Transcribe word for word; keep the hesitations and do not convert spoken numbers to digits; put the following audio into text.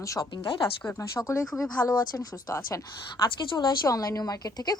Shopping guide. আজকে আপনারা সকলেই খুবই ভালো আছেন, সুস্থ আছেন। আজকে চলে আসি online new market থেকে।